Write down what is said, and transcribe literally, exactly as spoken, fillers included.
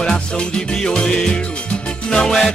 Coração de violeiro não é.